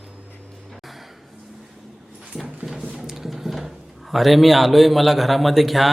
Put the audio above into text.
अरे मी आलोय, मला घरामध्ये घ्या.